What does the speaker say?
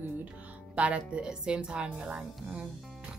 But at the same time, you're like,